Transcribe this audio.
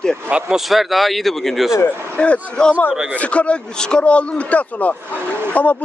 Atmosfer daha iyiydi bugün diyorsunuz. Evet ama Skora göre. Skoru alındıktan sonra ama bu.